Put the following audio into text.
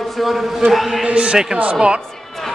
Second spot.